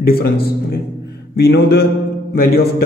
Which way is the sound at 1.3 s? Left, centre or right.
Left.